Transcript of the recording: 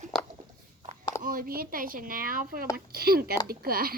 โอ้ยพี่เตยชนะพวกเรามาแข่งกันดีกว่า